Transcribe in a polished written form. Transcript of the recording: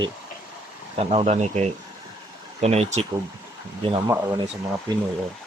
Tan-aw dani kay ito na i-check og ginama ra ni sa mga Pinoy or.